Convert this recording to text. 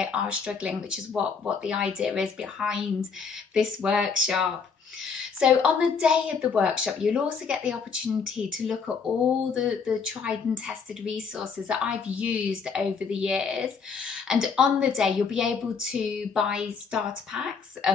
Are Struggling, which is what the idea is behind this workshop. So on the day of the workshop, you'll also get the opportunity to look at all the tried and tested resources that I've used over the years. And on the day, you'll be able to buy starter packs.